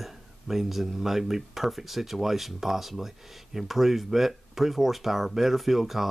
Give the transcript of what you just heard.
Means in maybe perfect situation possibly. Improved horsepower, better fuel economy.